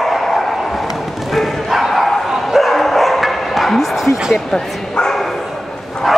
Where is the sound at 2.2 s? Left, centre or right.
Centre.